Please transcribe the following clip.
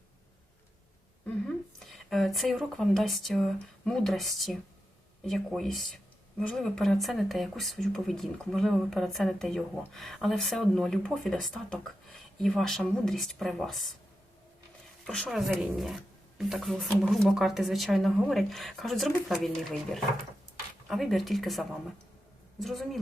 Угу. Цей урок вам дасть мудрості якоїсь. Можливо, переоцените якусь свою поведінку, можливо, ви переоцените його. Але все одно любов і достаток, і ваша мудрість при вас. Про що розоріння? Ну, так грубо карти, звичайно, говорять. Кажуть, зроби правильний вибір. А вибір тільки за вами. Зрозуміло?